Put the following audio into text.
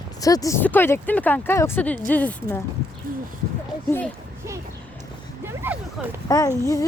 Sırt üstü koyacak değil mi kanka, yoksa düz üstü mü? Şey. Dümdüz mü koy? He, yüzü.